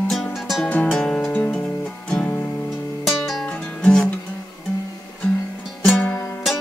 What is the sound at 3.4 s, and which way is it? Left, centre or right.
Music, centre.